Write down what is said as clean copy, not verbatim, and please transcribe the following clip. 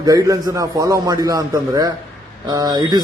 Guidelines ನ follow ಮಾಡಿಲ್ಲ ಅಂತಂದ್ರೆ it is.